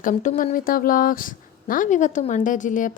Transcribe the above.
Welcome to Manvitha vlogs. ನಾವಿವತ್ತು ಮಂಡ್ಯ ಜಿಲ್ಲೆಯ